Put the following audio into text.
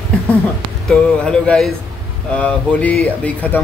तो hello guys, Holi अभी ख़त्म।